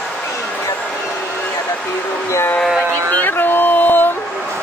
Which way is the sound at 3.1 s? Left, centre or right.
Left.